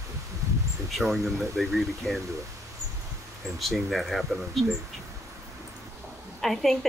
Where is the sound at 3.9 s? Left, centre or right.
Centre.